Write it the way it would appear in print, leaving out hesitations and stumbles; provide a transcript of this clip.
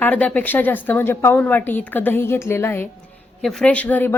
अर्ध्यापेक्षा जास्त म्हणजे पाऊण वाटी इतकं दही घेतलेलं आहे. हे फ्रेश घरी.